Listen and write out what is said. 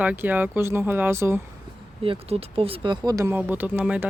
Так, я кожного разу, як тут повз проходимо або тут на майдані.